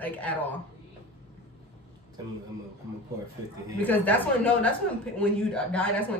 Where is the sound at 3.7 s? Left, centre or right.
Centre.